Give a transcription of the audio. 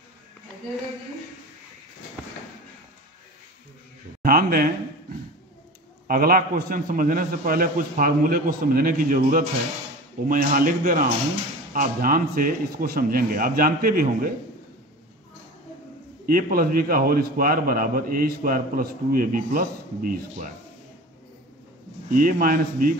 ध्यान दें, अगला क्वेश्चन समझने से पहले कुछ फार्मूले को समझने की जरूरत है, वो मैं यहाँ लिख दे रहा हूँ, आप ध्यान से इसको समझेंगे, आप जानते भी होंगे। ए प्लस बी का होल स्क्वायर बराबर a square plus 2ab plus b square, a minus b।